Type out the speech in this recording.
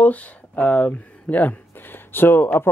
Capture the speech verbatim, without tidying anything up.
Um, yeah. So I probably.